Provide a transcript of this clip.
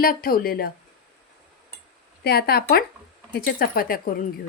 ठेवलेलं ते आता आपण ह्याच्या चपात्या करून घेऊ.